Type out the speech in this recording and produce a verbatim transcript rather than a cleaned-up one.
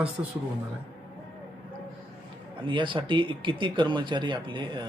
वाजता सुरू होणार आहे. आणि यासाठी किती कर्मचारी आपले?